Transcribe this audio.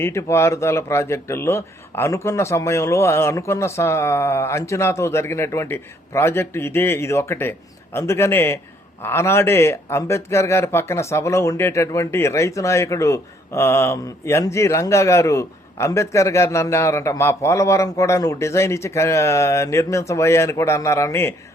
నీటిపారుదల ప్రాజెక్టుల్లో అనుకున్న సమయంలో అనుకున్న అంచనాతో జరిగినటువంటి ప్రాజెక్టు ఇది ఒక్కటే. అందుకనే ఆనాడే అంబేద్కర్ గారి పక్కన సభలో ఉండేటటువంటి రైతు నాయకుడు ఎన్జి రంగా గారు అంబేద్కర్ గారిని అన్నారంట, మా పోలవరం కూడా నువ్వు డిజైన్ ఇచ్చి నిర్మించబోయా అని కూడా అన్నారని.